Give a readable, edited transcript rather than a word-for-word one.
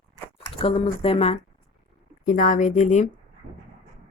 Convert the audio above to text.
Tutkalımızı da hemen ilave edelim.